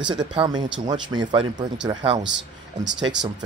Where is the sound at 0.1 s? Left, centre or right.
Centre.